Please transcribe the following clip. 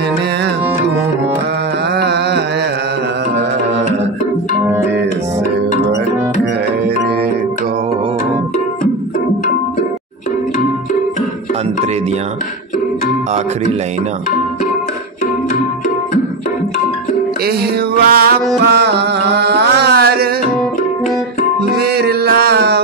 तू आया देस वक्खर को। अंतरे दियां आखरी लाइनां। एह वापार विरला।